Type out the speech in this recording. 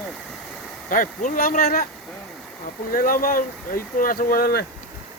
काय पूल लांब राहिला, आपण लय लांब आलो. इथून असं वळण नाही.